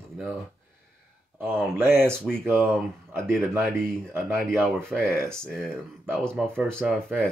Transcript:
You know, last week I did a 90-hour fast, and that was my first time fasting.